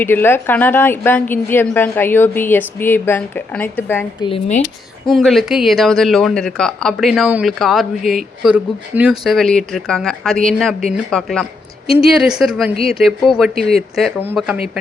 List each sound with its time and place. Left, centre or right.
0.0 s a woman's voice: centre
4.3 s speech: left
5.0 s speech: centre